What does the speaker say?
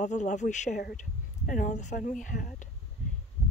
All the love we shared and all the fun we had.